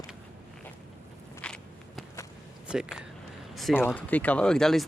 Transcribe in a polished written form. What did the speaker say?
Cyk. O, tutaj kawałek dalej.